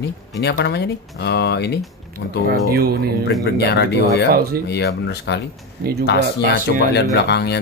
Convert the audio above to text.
Ini apa namanya nih? Ini untuk radio nih, break-breaknya radio ya. Sih. Iya benar sekali. Ini juga tasnya, coba lihat belakangnya.